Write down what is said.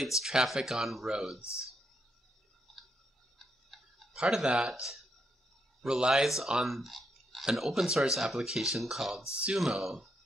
Traffic on roads. Part of that relies on an open source application called Sumo.